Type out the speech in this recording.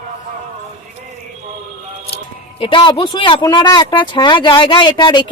এটা অবশ্যই আপনারা একটা ছায়া জায়গায় এটা রেখে।